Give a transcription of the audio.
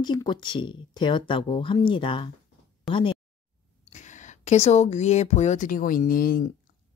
상징꽃이 되었다고 합니다. 하네요. 계속 위에 보여드리고 있는